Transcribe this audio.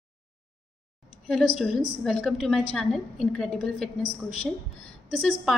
Hello students, welcome to my channel Incredible Fitness Quotient. This is part